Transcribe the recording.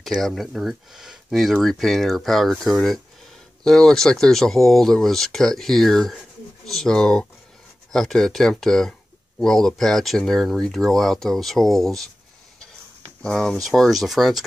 Cabinet and either repaint it or powder coat it. Then it looks like there's a hole that was cut here, so I have to attempt to weld a patch in there and redrill out those holes. As far as the front's